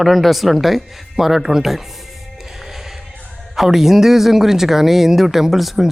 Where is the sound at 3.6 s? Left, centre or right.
Centre.